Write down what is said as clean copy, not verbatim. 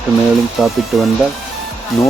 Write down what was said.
மேலும் சாப்பிட்டு வந்தால்.